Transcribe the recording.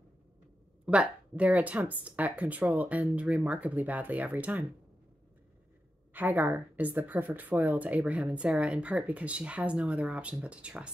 But their attempts at control end remarkably badly every time. Hagar is the perfect foil to Abraham and Sarah, in part because she has no other option but to trust.